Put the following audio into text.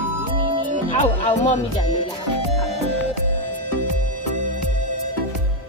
आओ आओ मम्मी जाने।